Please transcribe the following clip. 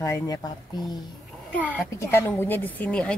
Lainnya papi. Tapi kita nunggunya di sini aja.